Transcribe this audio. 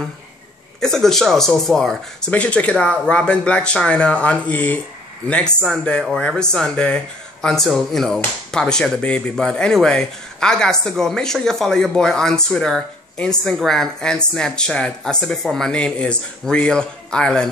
It's a good show so far. So make sure you check it out. Robin Blac Chyna on E! Next Sunday or every Sunday until, you know, probably share the baby. But anyway, I got to go. Make sure you follow your boy on Twitter, Instagram, and Snapchat. I said before, my name is Real Island.